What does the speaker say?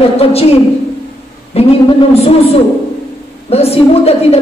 Kecil, ingin minum susu, masih muda tidak.